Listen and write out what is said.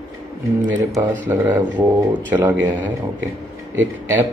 मेरे पास लग रहा है वो चला गया है। ओके, एक ऐप।